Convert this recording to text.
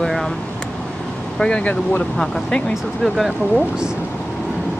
We're probably going to go to the water park, I think. We sort of go out for walks.